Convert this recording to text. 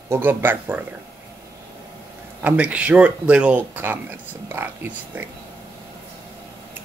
We'll go back further. I'll make short little comments about each thing.